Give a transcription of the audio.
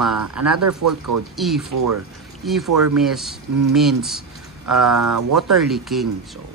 Another fault code, E4. E4 means water leaking. So,